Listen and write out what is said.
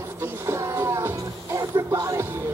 Everybody.